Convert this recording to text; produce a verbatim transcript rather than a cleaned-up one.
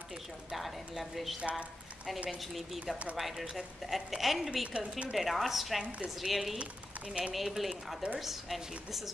Of that and leverage that and eventually be the providers. At the, at the end, we concluded our strength is really in enabling others, and we, this is